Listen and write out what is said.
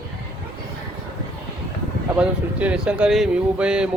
આ બાજુ સૃષ્ટિ રેશન કરી, મીવુભાઈ.